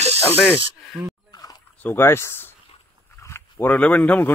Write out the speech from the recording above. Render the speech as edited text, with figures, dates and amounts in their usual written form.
आलदे। स' गाइस, बरायलायबाय नोंथांमोनखौ।